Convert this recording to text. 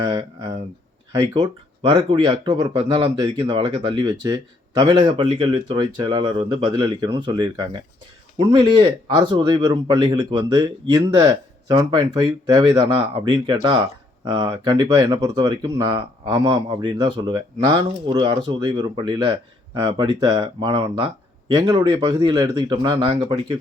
High court வரக்கூடிய October 14ஆம் தேதிக்கு இந்த வழக்கை தள்ளி வச்சு தமிழக பள்ளிக்கல்வித்துறை செயலாளர் வந்து பதிலளிக்கணும்னு சொல்லியிருக்காங்க. உண்மையிலேயே அரசு உதவி பெறும் பள்ளிகளுக்கு வந்து இந்த 7.5 தேவைதானா அப்படின்னு கேட்டால், கண்டிப்பாக என்னை பொறுத்த வரைக்கும் நான் ஆமாம் அப்படின்னு தான் சொல்லுவேன். நானும் ஒரு அரசு உதவி பெறும் பள்ளியில் படித்த மாணவன் தான். எங்களுடைய பகுதியில் எடுத்துக்கிட்டோம்னா நாங்கள் படிக்க.